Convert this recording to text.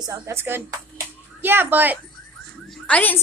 So that's good. Yeah, but I didn't.